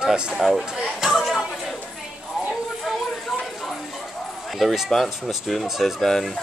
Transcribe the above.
Test out. The response from the students has been